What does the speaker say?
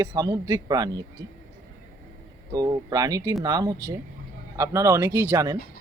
সামুদ্রিক প্রাণী একটি। তো প্রাণীটির নাম হচ্ছে, আপনারা অনেকেই জানেন।